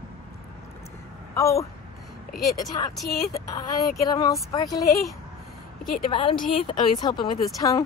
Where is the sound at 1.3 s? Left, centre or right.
Centre.